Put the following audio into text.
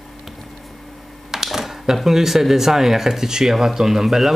Dal punto di vista del design HTC ha fatto un bel lavoro.